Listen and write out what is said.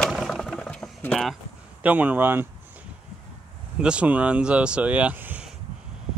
Nah, don't want to run. This one runs though, so yeah.